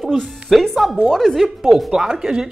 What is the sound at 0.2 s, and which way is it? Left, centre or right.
Speech, centre.